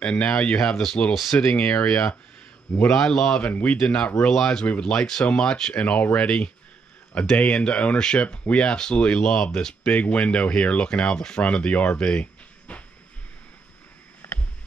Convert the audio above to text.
And now you have this little sitting area. What I love, and we did not realize we would like so much, and already a day into ownership, we absolutely love this big window here looking out the front of the RV.